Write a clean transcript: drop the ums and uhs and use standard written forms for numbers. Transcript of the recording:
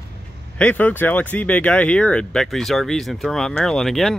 Hey folks, Alex eBay Guy here at Beckley's RVs in Thurmont, Maryland again.